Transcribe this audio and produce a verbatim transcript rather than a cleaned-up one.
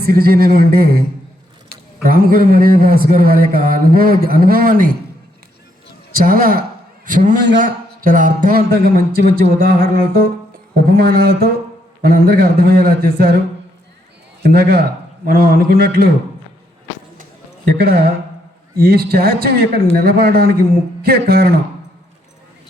సిరిజనులు అంటే రామగురు మరియదాస్ గారు వారి యొక్క అనుభవ అనుభవాన్ని చాలా క్షుణ్ణంగా, చాలా అర్థవంతంగా, మంచి మంచి ఉదాహరణలతో, ఉపమానాలతో మనందరికీ అర్థమయ్యేలా చేశారు. ఇందాక మనం అనుకున్నట్లు ఇక్కడ ఈ స్టాచ్యూ ఇక్కడ నిలబడడానికి ముఖ్య కారణం.